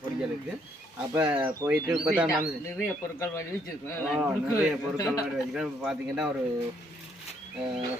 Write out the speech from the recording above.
பொரியலுக்கு. அப்போ போயிட்டு இப்போ தான் வந்து நிறைய பொருட்கள் பண்ணி வச்சிருக்கோம். நிறைய பொருட்கள் மாதிரி வச்சுக்கிறோம். இப்போ பார்த்தீங்கன்னா ஒரு.